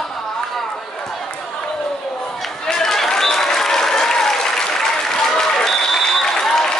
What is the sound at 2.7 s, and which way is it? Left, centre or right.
Applause, centre.